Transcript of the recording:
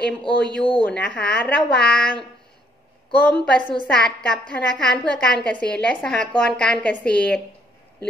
MOU นะคะ ระหว่าง กรมปศุสัตว์กับธนาคารเพื่อการเกษตรและสหกรณ์การเกษตร